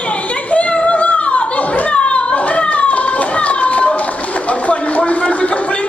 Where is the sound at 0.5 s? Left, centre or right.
Left.